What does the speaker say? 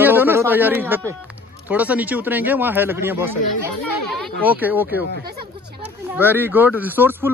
करो तैयारी, थोड़ा सा नीचे उतरेंगे, वहाँ है लकड़ियाँ बहुत सारी। Okay okay okay, very good, resourceful.